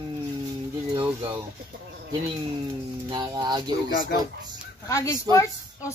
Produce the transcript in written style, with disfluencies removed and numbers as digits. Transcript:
Dili hugaw. Kining nakaagi og sports. Nakagi sports? O.